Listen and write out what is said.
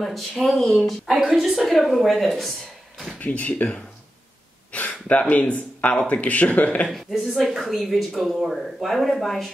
Change. I could just look it up and wear this. That means I don't think you should. This is like cleavage galore. Why would I buy a shirt?